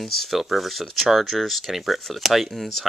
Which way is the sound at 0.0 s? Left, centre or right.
Centre.